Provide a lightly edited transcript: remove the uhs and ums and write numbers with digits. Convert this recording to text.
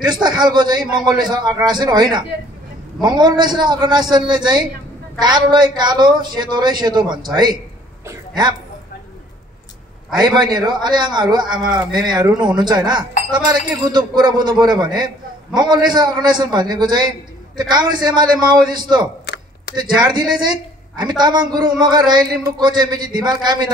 त्यस्तो खालको चाहिँ मङ्गोल नेसनल अर्गनाइजेसन होइन। मङ्गोल नेसनल अर्गनाइजेसनले चाहिँ कालोलाई कालो, सेतोलाई सेतो भन्छ है। यहाँ भाइ बहिनीहरू, अलिआङहरू, आमा मेमेहरू पनि हुनुहुन्छ होइन। तपाईँहरूले के कुरा बुझ्नु पऱ्यो भने मङ्गोल नेसनल अर्गनाइजेसन भनेको चाहिँ त्यो काङ्ग्रेस एमाले माओवादी जस्तो त्यो झ्यार्दीले चाहिँ हामी तामाङ, गुरुङ, मगर, राई, लिम्बू, कोचे, मेची, धिमाल, कामी।